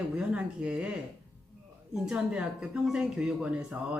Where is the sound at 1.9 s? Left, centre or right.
Centre.